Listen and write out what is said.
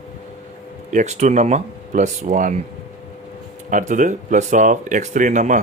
X2 நம்ம +1. அடுத்தது plus of x3 நம்ம.